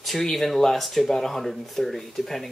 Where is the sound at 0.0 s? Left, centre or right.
Centre.